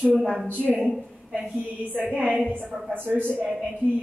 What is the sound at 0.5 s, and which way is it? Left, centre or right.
A woman's voice, right.